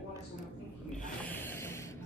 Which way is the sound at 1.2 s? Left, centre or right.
Centre.